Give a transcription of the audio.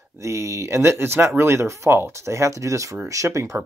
It's not really their fault. They have to do this for shipping purposes.